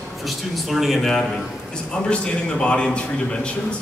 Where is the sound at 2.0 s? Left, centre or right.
Centre.